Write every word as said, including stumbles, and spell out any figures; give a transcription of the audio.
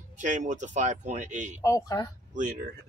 Came with the five point eight Okay. liter.